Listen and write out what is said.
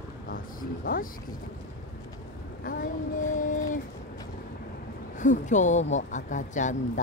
ゴシゴシ。かわいいね。今日も赤ちゃんだ。